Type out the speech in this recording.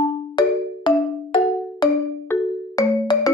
(no speech)